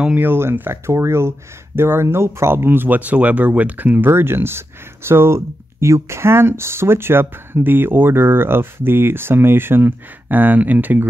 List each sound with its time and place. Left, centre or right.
0.2 s speech: right